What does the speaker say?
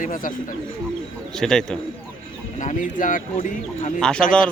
ভাড়া 400 টাকা। সেটাই তো। মানে আমি যা করি, আমি আসা যাওয়ার।